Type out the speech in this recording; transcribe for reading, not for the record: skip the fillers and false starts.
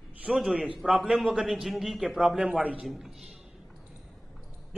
શું જોઈએ? પ્રોબ્લેમ વગરની જિંદગી કે પ્રોબ્લેમ વાળી જિંદગી?